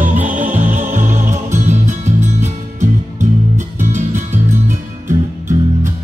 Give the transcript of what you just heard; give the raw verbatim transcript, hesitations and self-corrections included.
(no speech)